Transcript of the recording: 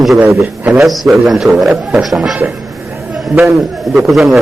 Önceleri bir heves ve özenti olarak başlamıştı. Ben 9-10.